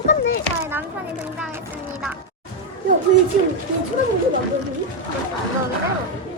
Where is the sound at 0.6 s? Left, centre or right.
Centre.